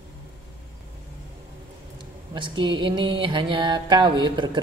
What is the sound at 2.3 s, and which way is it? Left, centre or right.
Music, centre.